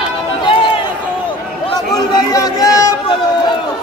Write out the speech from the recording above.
प्रफुल्ल भाई आगे बढ़ो.